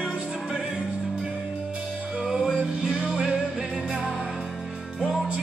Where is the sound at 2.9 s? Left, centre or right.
Right.